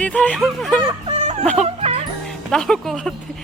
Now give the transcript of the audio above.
사연 나올 것 같아.